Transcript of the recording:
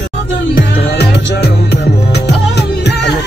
Toda la noche rompemos.